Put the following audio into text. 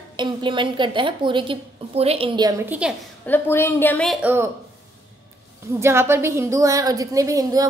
Implement करता है पूरे की पूरे इंडिया में, ठीक है। मतलब पूरे इंडिया में जहाँ पर भी हिंदू हैं और जितने भी हिंदू हैं।